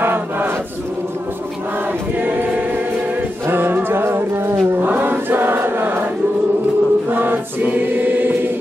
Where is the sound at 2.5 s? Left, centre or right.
Right.